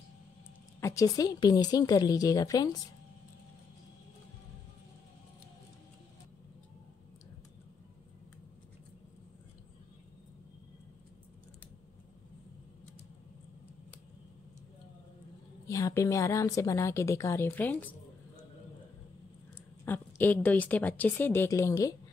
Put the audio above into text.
अच्छे से फिनिशिंग कर लीजिएगा फ्रेंड्स। यहाँ पे मैं आराम से बना के दिखा रही हूँ फ्रेंड्स, आप एक दो स्टेप अच्छे से देख लेंगे।